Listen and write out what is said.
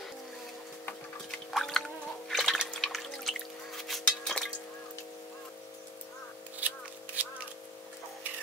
(no speech)